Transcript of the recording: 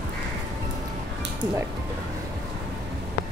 But.